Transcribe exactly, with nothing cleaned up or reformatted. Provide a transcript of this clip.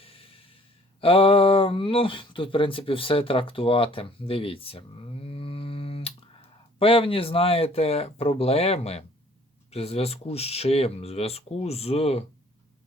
Е, ну, тут, в принципі, все трактувати. Дивіться. М, Певні, знаєте, проблеми в зв'язку з чим? В зв'язку з.